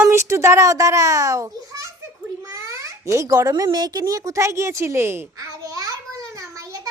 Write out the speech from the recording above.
মিষ্টু, দাঁড়াও দাঁড়াও। কি হয়েছে খুড়িমা? এই গরমে মেয়েকে নিয়ে কোথায় গিয়েছিলে? আরে আর বলো না, মাইয়াটা।